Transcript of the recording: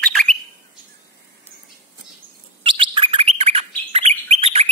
(no speech)